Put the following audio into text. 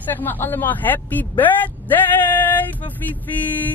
Zeg maar allemaal happy birthday voor Fifi.